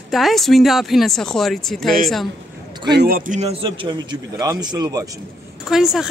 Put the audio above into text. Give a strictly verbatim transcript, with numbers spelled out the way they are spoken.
და ეს ვინ დააფინანსა ხო არ იცით აი ეს ამ თქვენ მე ვაფინანსებ ჩემი ჯიბიდან, რა მნიშვნელობა აქვს შენ? თქვენი.